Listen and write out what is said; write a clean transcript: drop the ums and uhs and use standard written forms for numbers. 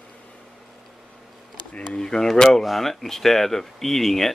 And he's going to roll on it instead of eating it.